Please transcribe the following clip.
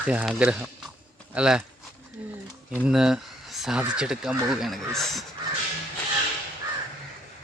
ആഗ്രഹം അല്ലേ, ഇന്ന് സാധിച്ചെടുക്കാൻ പോവുകയാണ് ഗൈസ്.